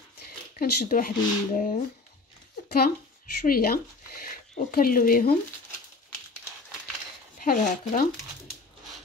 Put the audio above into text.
كنشد واحد هكا شوية وكنلويهم بحال هكذا.